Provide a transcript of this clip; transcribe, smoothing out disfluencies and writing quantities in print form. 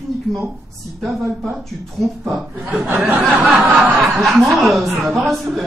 Uniquement, si t'avales pas, tu trompes pas. Franchement, ça m'a pas rassuré.